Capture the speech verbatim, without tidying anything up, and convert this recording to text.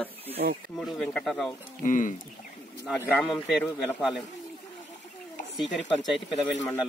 మూడు వెంకటరావు, నా గ్రామం పేరు వెలపాలెం, సీకరి పంచాయతీ, పెదవేలి మండలం.